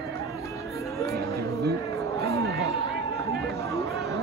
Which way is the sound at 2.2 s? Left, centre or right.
Centre.